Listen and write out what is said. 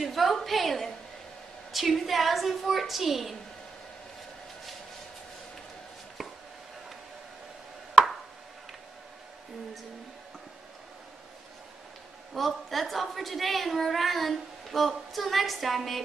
To vote Palin, 2014. And, well, that's all for today in Rhode Island. Well, till next time, maybe.